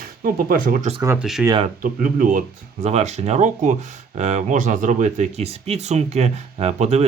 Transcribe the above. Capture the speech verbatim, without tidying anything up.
Ну, по-перше, хочу сказати, що я то- люблю от завершення року. Е, можна зробити якісь підсумки, е, подивитися.